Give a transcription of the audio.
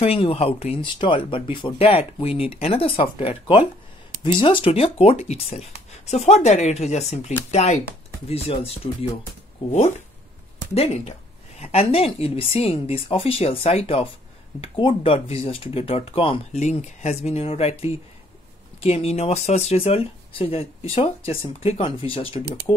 Showing you how to install, but before that we need another software called Visual Studio Code itself. So for that I need to just simply type Visual Studio Code, then enter, and then you'll be seeing this official site of code.visualstudio.com. Link has been rightly came in our search result. So just click on Visual Studio Code.